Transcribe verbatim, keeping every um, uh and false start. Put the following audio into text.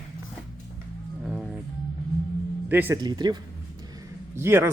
Е, десять літрів. Є.